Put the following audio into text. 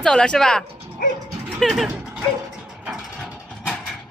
走了是吧？